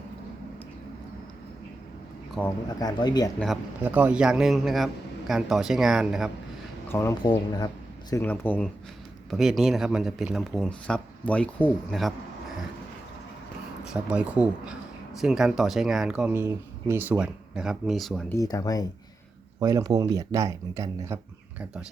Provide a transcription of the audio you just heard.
ของอาการไว้เบียดนะครับ แล้วก็อีกอย่างหนึ่งนะครับ การต่อใช้งานนะครับ ของลำโพงนะครับ ซึ่งลำโพง ประเภทนี้นะครับ มันจะเป็นลำโพง sub voice คู่นะครับ sub voice คู่ ซึ่งการต่อใช้งานก็มีส่วนนะครับ มีส่วนที่ทำให้ ไว้ลำโพงเบียดได้เหมือนกันนะครับ การต่อ